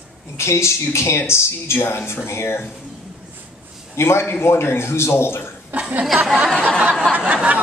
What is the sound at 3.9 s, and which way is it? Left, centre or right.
A man's voice, left.